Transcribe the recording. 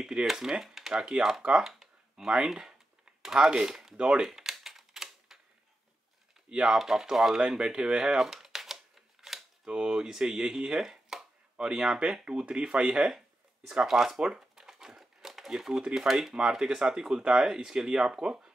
Periods में, ताकि आपका माइंड भागे दौड़े। या आप अब तो ऑनलाइन बैठे हुए हैं अब, तो इसे यही है। और यहाँ पे 235 है इसका पासपोर्ट, ये 235 मारते के साथ ही खुलता है। इसके लिए आपको